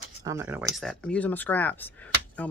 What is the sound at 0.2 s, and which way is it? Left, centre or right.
Speech, centre.